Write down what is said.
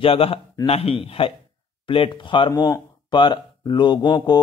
जगह नहीं है। प्लेटफार्मों पर लोगों को।